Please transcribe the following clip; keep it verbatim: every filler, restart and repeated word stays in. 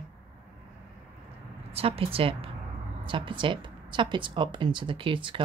Tap it up, tap it up, tap it up into the cuticle.